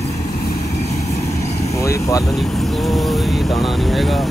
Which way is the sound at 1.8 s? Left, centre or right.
Centre.